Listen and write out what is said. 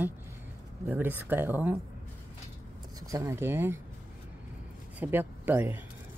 왜 그랬을까요? 속상하게. 새벽별.